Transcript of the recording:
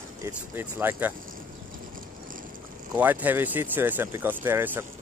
It's like a quite heavy situation because there is a